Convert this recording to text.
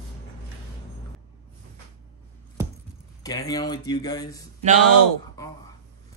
Can I hang out with you guys? No. Oh.